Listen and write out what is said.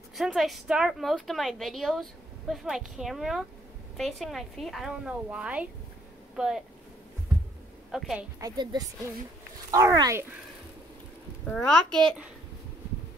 Since I start most of my videos with my camera facing my feet, I don't know why, but okay, I did the same. Alright, rocket.